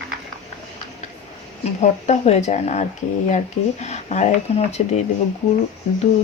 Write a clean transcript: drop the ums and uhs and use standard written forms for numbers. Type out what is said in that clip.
ভর্তা হয়ে যায় না আর কি, এই আর কি। আর এখন হচ্ছে দিয়ে দেবো গুড়, দুধ।